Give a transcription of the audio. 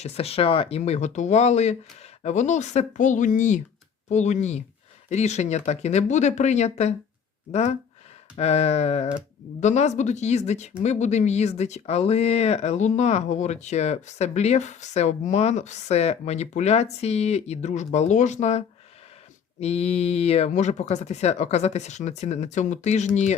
США і ми готували. Воно все по луні, по луні. Рішення так і не буде прийняте. Да? До нас будуть їздити, ми будемо їздити, але Луна говорить, все блеф, все обман, все маніпуляції і дружба ложна. І може оказатися, що на цьому тижні.